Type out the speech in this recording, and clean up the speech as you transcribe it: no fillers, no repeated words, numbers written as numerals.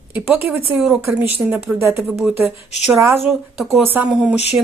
І поки ви цей урок кармічний не пройдете, ви будете щоразу такого самого мужчину.